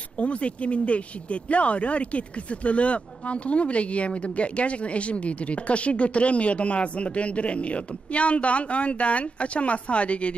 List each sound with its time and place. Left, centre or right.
0.2 s speech: left